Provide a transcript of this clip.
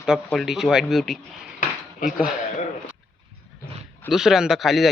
Top क्वालिटीची white beauty. एक दुसऱ्यांदा खाली झाली.